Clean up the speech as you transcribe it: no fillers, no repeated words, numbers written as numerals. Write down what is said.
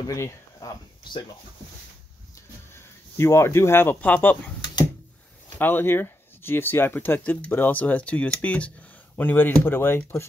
Any signal. You do have a pop-up outlet here, GFCI protected, but it also has two USBs. When you're ready to put it away, push